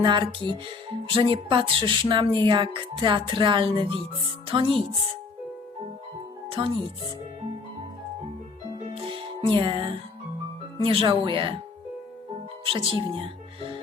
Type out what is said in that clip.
Marynarki, że nie patrzysz na mnie jak teatralny widz. To nic. To nic. Nie, nie żałuję. Przeciwnie.